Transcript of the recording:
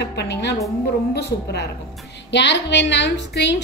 பண்ணிங்கன்னா ரொம்ப ரொம்ப சூப்பராக இருக்கும். யாருக்கு வேணாலும் ஸ்க்ரீன்.